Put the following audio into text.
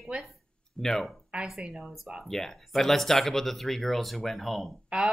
With? No. I say no as well. Yeah. But let's talk about the three girls who went home.